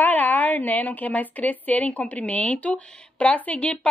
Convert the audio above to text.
Parar, né? Não quer mais crescer em comprimento, para seguir.